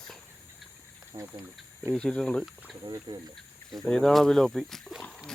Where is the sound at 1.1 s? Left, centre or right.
Right.